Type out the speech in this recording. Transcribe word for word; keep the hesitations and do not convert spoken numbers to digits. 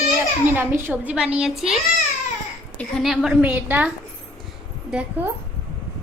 একটা নিরামিষ সবজি বানিয়েছি। এখানে আমার মেয়েটা দেখো।